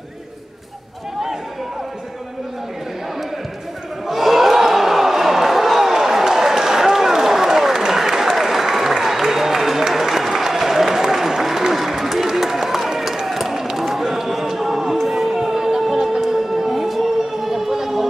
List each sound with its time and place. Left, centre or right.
4.1 s crowd: centre
9.9 s applause: centre
11.7 s a sound: centre
12.4 s run: centre
13.7 s a sound: centre
15.8 s music: centre